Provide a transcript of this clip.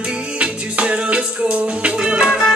Need to settle the score.